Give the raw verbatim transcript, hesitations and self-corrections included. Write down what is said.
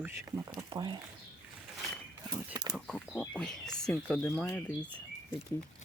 Ручик накрапає. Ротик рококо. Ой, сінка димає, дивіться, який.